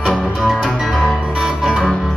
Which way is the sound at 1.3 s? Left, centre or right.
Centre.